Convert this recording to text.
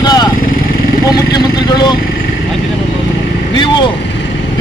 ಉಪಮುಖ್ಯಮಂತ್ರಿಗಳು ನೀವು.